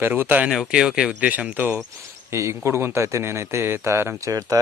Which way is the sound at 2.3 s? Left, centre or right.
Right.